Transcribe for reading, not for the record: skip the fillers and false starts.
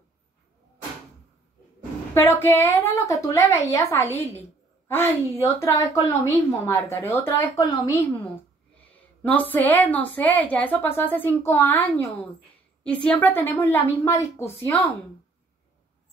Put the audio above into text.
¿Pero qué era lo que tú le veías a Lili? Ay, otra vez con lo mismo, Margaret, otra vez con lo mismo. No sé, no sé, ya eso pasó hace 5 años. Y siempre tenemos la misma discusión.